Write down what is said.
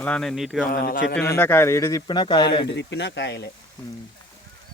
అలానే నీట్గా ఉందండి. చెట్టు నిండా కాయలు, ఎటు తిప్పినా కాయలే అండి. ఇటు తిప్పినా కాయలే.